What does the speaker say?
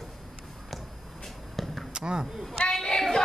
Ah.